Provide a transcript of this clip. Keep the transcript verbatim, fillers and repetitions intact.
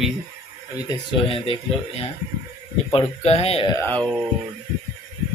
अभी तक सोए हैं, देख लो यहाँ ये पड़ुका है और।